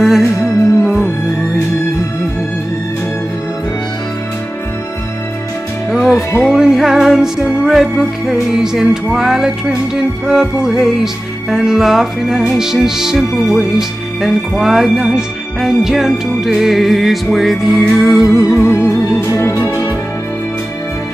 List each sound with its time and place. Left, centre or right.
0.0 s music: centre
5.9 s music: centre
18.3 s music: left